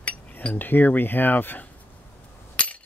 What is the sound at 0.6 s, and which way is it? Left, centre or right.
Speech, left.